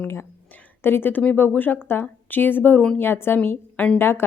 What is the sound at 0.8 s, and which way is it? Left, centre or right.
A woman's voice, left.